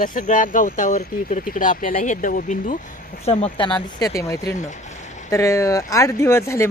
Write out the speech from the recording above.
सगळ्या गवतावरती इकडं तिकडं आपल्याला हे दवबिंदू चमकताना दिसतात ते मैत्रिणींनो. तर 8 दिवस झाले.